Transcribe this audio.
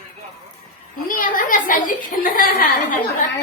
ನೀ ಯಾವಾಗ ಸಂಜೆ.